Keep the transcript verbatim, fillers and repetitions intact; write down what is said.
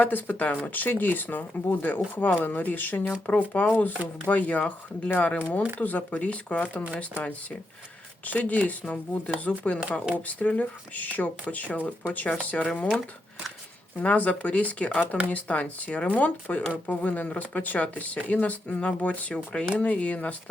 Давайте спитаємо, чи дійсно буде ухвалено рішення про паузу в боях для ремонту Запорізької атомної станції? Чи дійсно буде зупинка обстрілів, щоб почали, почався ремонт на Запорізькій атомній станції? Ремонт по- е, повинен розпочатися і на, с- на боці України, і на